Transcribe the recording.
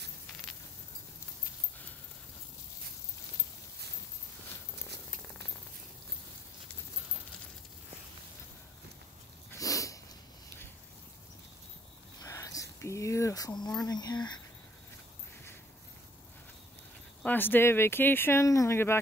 It's a beautiful morning here. Last day of vacation, I'm gonna get back.